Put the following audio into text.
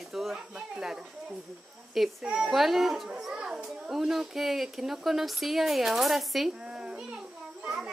Dudas más claras. ¿Y cuál es uno que no conocía y ahora sí?